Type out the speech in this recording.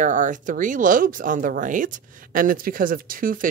There are three lobes on the right, and it's because of two